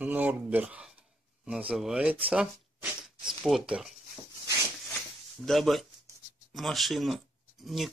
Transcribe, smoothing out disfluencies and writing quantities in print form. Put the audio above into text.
Нордберг называется. Споттер. Дабы машину не